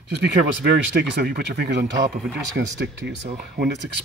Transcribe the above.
Just be careful, it's very sticky, so if you put your fingers on top of it, it's just going to stick to you. So when it's